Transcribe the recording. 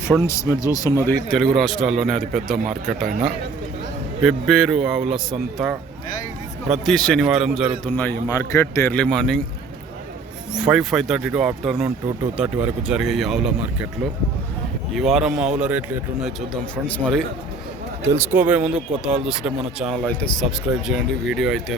Friends, మీరు చూస్తున్నది తెలుగు రాష్ట్రాల్లోనే అతిపెద్ద మార్కెట్ అయిన పెబ్బేరు ఆవుల సంత. ప్రతి శనివారం జరుగుతున్న ఈ market early morning 5, 5:30 to afternoon 2, 2:30 వరకు జరిగే ఈ ఆవుల మార్కెట్లో ఈ వారం ఆవుల రేట్లు ఎట్లున్నాయి చూద్దాం ఫ్రెండ్స్. మరి తెలుసుకోబోయే ముందు కొత్త వాళ్ళు చూస్తుంటే మన ఛానల్ అయితే సబ్స్క్రైబ్ చేయండి, వీడియో అయితే.